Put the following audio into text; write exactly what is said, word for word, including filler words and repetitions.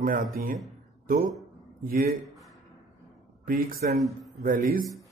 में आती हैं, तो ये peaks and valleys.